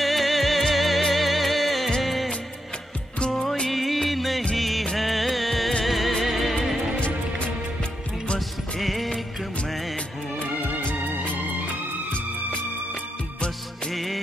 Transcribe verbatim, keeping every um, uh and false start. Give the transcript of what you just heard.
कोई नहीं है, बस एक मैं हूँ, बस एक।